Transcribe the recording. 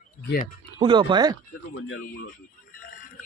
ઘેર. શું કેવું ભાઈ? કેટલું બંનેલું બોલો.